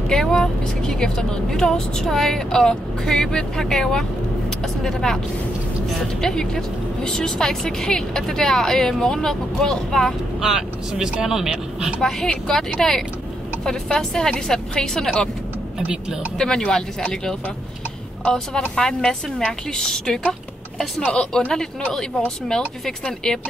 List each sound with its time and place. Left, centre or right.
0.1 s a woman's voice: centre
10.4 s speech: centre
12.3 s a woman's voice: centre
13.7 s a woman's voice: centre
16.3 s a woman's voice: centre